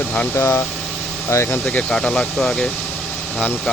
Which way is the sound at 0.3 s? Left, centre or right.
Left.